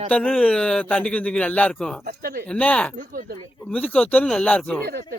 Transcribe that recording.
வத்தல் தண்ணிக்கு நல்லா இருக்கும். என்ன முதுக்கு வத்தல் நல்லா இருக்கும்.